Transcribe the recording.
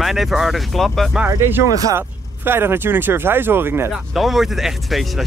Mijn even hardere klappen. Maar deze jongen gaat vrijdag naar Tuning Service Huizen, hoor ik net. Ja. Dan wordt het echt feesten.